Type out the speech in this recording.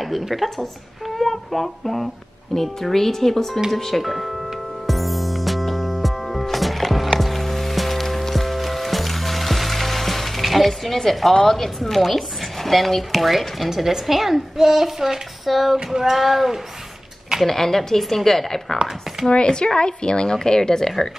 Gluten-free pretzels. You need 3 tablespoons of sugar. And as soon as it all gets moist, then we pour it into this pan. This looks so gross. It's going to end up tasting good, I promise. Laura, is your eye feeling okay or does it hurt?